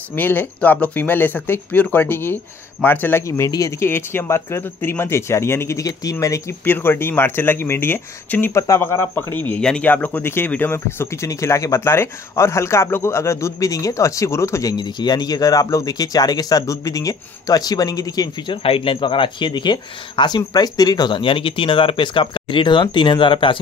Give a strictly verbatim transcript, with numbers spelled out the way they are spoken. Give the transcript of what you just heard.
Mail है तो आप लोग फीमेल ले सकते हैं। प्योर क्वालिटी की मार्चेला की मेंढी है। देखिए एज की हम बात करें तो three month as आ रही है, यानी कि देखिए तीन महीने की प्योर क्वालिटी मार्चेला की मेंढी है। चुन्नी पत्ता वगैरह पकड़ी हुई है, यानी कि आप लोग को देखिए वीडियो में सूखी चुन्नी खिला के बतला रहे और हल्का आप लोग को अगर दूध भी देंगे तो अच्छी ग्रोथ हो जाएंगी। देखिए यानी कि अगर आप लोग देखिए चारे के साथ दूध भी देंगे तो अच्छी बनेगी। देखिए in future height length वगैरह अच्छी है। देखिए आसिम price three thousand, यानी कि तीन हज़ार रुपये इसका आपका थ्री थाउजेंड तीन हज़ार रुपये।